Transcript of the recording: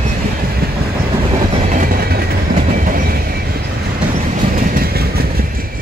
(no speech)